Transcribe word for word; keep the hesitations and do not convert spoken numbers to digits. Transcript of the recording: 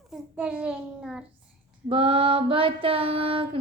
બ બતક.